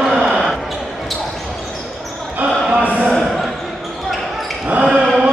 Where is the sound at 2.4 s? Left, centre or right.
Right.